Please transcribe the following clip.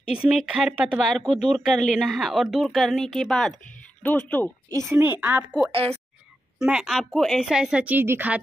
इसमें खरपतवार को दूर कर लेना है। और दूर करने के बाद दोस्तों इसमें आपको मैं आपको ऐसा ऐसा चीज़ दिखा।